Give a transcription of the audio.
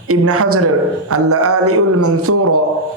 ইবনে হাজারের আল্লাহ আলিউল মানসুরা।